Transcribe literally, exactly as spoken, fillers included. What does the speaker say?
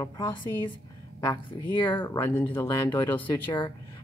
Processes, back through here, runs into the lambdoidal suture.